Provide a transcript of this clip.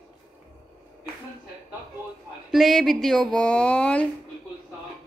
Play with your ball.